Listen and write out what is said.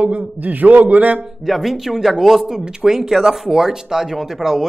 De jogo, né? Dia 21 de agosto, Bitcoin em queda forte, tá? De ontem para hoje.